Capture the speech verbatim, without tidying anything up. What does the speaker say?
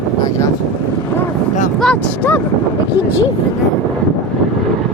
Nagrać. Tam. Patrz tam, jaki dziwny.